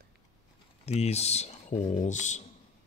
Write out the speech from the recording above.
These holes.